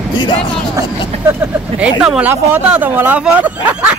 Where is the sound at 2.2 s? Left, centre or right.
Centre.